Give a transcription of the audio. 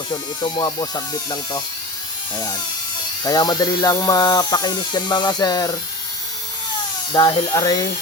Ito mga boss, saglit lang to. Ayan. Kaya madali lang mapakinis yan mga sir. Dahil are,